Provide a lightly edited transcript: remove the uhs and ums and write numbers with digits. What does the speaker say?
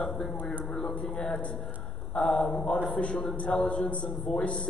Something we're looking at. Artificial intelligence and voice.